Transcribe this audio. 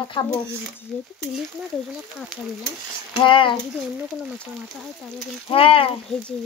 খাবো। দিয়ে দিচ্ছি, যেহেতু ইলিশ মাছ ওই জন্য কাঁচা দিলাম। হ্যাঁ। যদি অন্য কোনো মাছের মাথা হয় তাহলে কিন্তু হ্যাঁ। ভেজে।